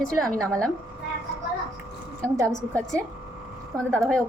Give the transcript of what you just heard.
ছিল, আমি নামালাম। এখন চা বিস্কুট খাচ্ছে। তোমাদের দাদাভাই।